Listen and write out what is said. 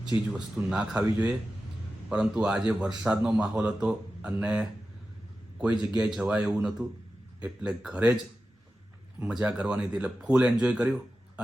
ચીજ વસ્તુ ના ખાવી જોઈએ. પરંતુ આજે વરસાદનો માહોલ હતો અને કોઈ જગ્યાએ જવાય એવું નહોતું, એટલે ઘરે જ મજા કરવાની હતી, એટલે ફૂલ એન્જોય કર્યું.